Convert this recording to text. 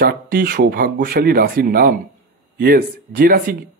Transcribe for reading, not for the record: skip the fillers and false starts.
চারটি সৌভাগ্যশালী রাশির নাম। ইয়েস, যে রাশি।